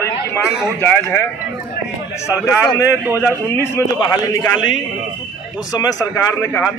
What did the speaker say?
इनकी मांग बहुत जायज है। सरकार ने 2019 में जो बहाली निकाली, उस समय सरकार ने कहा।